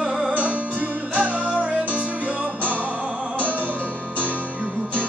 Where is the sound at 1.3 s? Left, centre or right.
Right.